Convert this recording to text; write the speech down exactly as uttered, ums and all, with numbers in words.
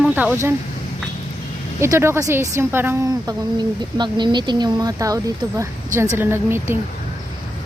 Mga tao dyan. Ito daw kasi is yung parang pag magmi-meeting yung mga tao dito ba. Diyan sila nag-meeting.